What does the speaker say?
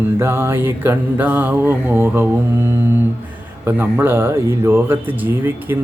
ഉണ്ടായി കണ്ടാവോ മോഹവും. അപ്പം നമ്മൾ ഈ ലോകത്ത് ജീവിക്കുന്ന.